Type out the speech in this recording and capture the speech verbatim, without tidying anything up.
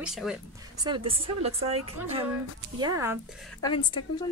Me show it. So this is how it looks like. Um, yeah, I mean, it's technically